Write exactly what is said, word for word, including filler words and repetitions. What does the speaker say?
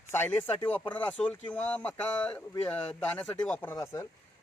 सायलेजसाठी वापरणार असेल किंवा मका वि- दाण्यासाठी वापरणार असेल.